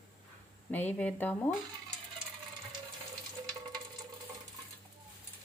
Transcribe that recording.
నెయ్యి వేద్దాము.